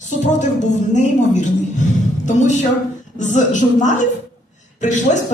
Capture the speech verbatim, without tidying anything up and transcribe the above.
Супротив був неймовірний, тому що з журналів прийшлось.